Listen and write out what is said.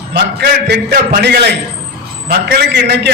மக்கள் திட்ட பணிகளை மக்களுக்கு இன்னைக்கு.